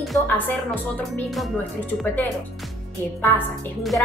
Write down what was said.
Hacer nosotros mismos nuestros chupeteros. ¿Qué pasa? Es un gran